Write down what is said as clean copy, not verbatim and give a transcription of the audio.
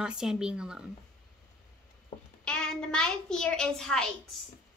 Not stand being alone. And my fear is heights.